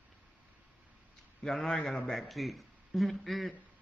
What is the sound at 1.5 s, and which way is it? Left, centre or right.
Speech, centre.